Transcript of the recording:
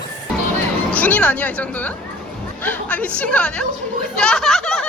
군인 아니야, 이 정도면? 아, 미친 거 아니야? 야!